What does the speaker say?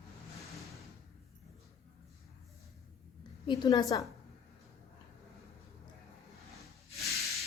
इथून असा.